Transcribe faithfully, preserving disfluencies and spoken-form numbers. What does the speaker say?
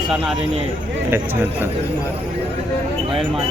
नारायणी. अच्छा अच्छा. बैल.